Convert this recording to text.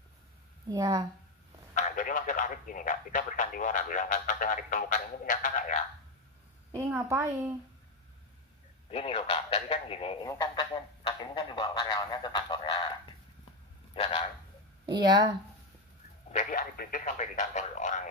Iya. Nah, jadi maksud Arif gini Kak, kita bersandiwara bilang kan tas yang Arif temukan ini punya kakak ya. Ih, ngapain? Gini loh Kak, tadi kan gini, ini kan tas ini kan dibawa karyawannya ke kantornya, ya kan? Iya. Jadi Arif pikir sampai di kantor orang.